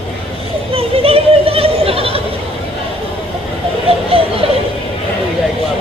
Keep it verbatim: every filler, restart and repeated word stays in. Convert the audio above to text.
เราไม่ได้ไม่ได้ ใหญ่กว่า